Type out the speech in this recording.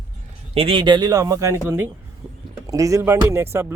ఇది ఢిల్లీలో అమ్మకానికి ఉంది. డీజిల్ బండి, నెక్సా.